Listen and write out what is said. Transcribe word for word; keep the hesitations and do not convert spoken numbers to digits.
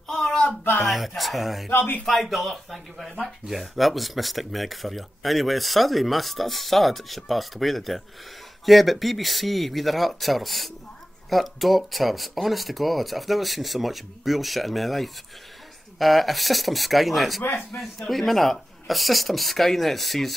Or a bad, bad time. time. That'll be five dollars, thank you very much. Yeah, that was Mystic Meg for you. Anyway, sadly, missed, that's sad that she passed away today. Yeah, but B B C, with their actors, that doctors, honest to God, I've never seen so much bullshit in my life. Uh, if System Skynet... Wait a minute. If System Skynet sees